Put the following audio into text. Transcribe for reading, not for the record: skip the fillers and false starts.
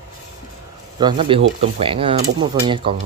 Rồi nó bị hụt tầm khoảng 40 phân nha, còn.